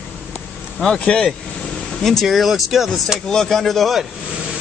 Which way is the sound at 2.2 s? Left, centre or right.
Centre.